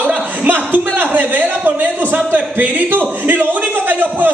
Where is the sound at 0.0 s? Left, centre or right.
Right.